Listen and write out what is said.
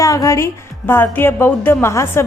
आघाडी, भारतीय बौद्ध महासभा.